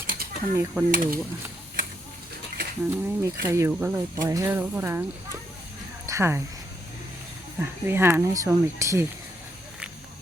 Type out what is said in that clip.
ถ้ามีคนอยู่อะ มันไม่มีใครอยู่ก็เลยปล่อยให้รกร้าง ถ่าย วิหารให้ชมอีกที